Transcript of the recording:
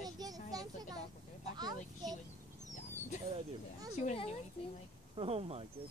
She's trying to flip the dog over. Like she would die. What'd I do? Yeah. She wouldn't do anything like. Oh my goodness.